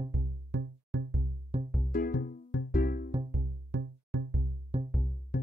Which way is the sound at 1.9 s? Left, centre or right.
Left.